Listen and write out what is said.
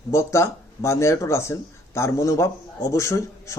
বক্তা বা ন্যারেটর আছেন তার মনোভাব অবশ্যই।